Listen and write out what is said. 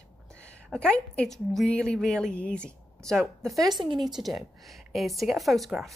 Okay, it's really, really easy. So the first thing you need to do is to get a photograph.